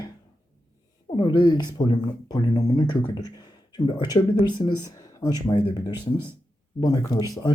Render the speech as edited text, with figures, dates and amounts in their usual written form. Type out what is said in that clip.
Buna Rx polinomunun köküdür. Şimdi açabilirsiniz, açmayabilirsiniz. Bana kalırsa.